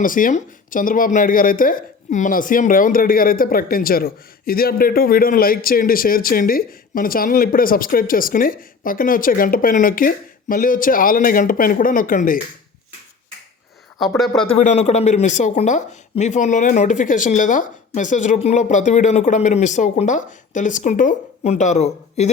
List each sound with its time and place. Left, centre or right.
0.0 s speech: left
14.0 s speech: centre
14.5 s speech: left